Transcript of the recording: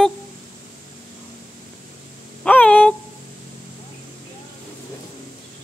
Auk.